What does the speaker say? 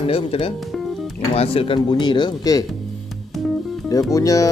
Dia macam mana? Yang menghasilkan bunyi dia. Okey. Dia punya.